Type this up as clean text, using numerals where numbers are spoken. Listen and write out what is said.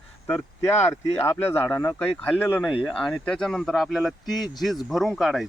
तर त्या अर्थी आपल्या झाडानं काही खाल्लेलं नाही आहे आणि त्याच्यानंतर आपल्याला ती झीज भरून काढायची.